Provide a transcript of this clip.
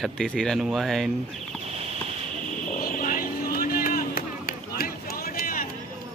36 ही run हुआ है इन।